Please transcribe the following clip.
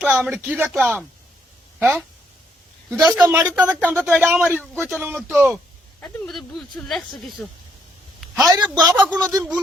দেখলাম, এটা কি দেখলাম? হ্যাঁ, তুই আজকে মাটিতে না দেখতাম তো এটা আমারই কইছিল তো। তুমি বোধহয় ভুল চুল দেখছো কিছু। হাই রে বাবা, কোনোদিন ভুল।